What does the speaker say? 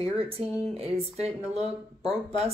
Spirit team is fitting to look broke,